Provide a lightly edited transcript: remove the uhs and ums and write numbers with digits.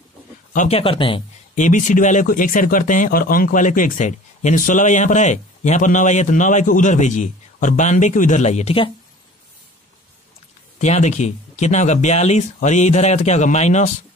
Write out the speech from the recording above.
अब क्या करते हैं, ABCD वाले को एक साइड करते हैं और अंक वाले को एक साइड, यानी 16 वाई यहाँ पर है, यहाँ पर 9 वाई है, तो 9 वाई को उधर भेजिए और 92 को इधर लाइए, ठीक है। तो यहाँ देखिए कितना होगा 42, और ये इधर आएगा तो क्या होगा माइनस।